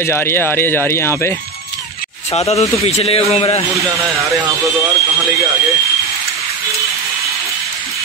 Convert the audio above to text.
जा रही है, आ रही है, जा रही है। यहाँ पे छाता तो तू पीछे लेके घूम रहा है। दूर जाना है यार यहाँ पे तो यार, कहाँ लेके आ गए।